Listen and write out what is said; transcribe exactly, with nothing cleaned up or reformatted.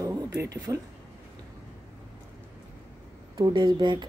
Beautiful. Two days back.